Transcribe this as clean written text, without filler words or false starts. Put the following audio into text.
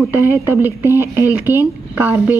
होता है तब लिखते हैं एल्केन कार्बेन।